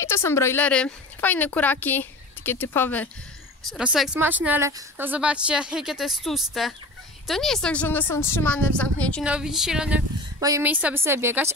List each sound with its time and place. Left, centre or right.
0.0 s a woman's voice: centre